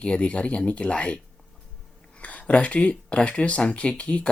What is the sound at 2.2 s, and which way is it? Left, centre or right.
Speech, left.